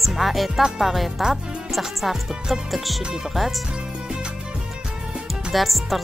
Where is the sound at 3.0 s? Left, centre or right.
Centre.